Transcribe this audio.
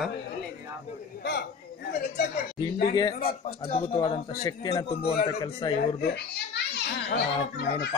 ದಿಂಡಿಗೆ ಅದ್ಭುತವಾದಂಥ ಶಕ್ತಿಯನ್ನು ತುಂಬುವಂಥ ಕೆಲಸ ಇವ್ರದ್ದು. ಏನು.